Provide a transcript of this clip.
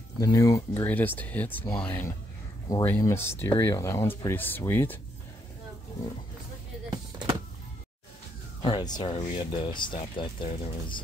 The new Greatest Hits line, Rey Mysterio. That one's pretty sweet. Alright, sorry we had to stop that there. There was